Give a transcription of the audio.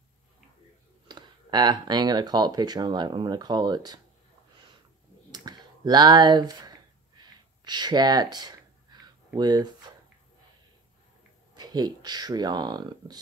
I ain't gonna call it Patreon Live. I'm gonna call it Live Chat with Patreons.